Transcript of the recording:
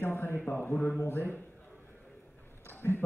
Entraîné par Bruno de Monzet, puis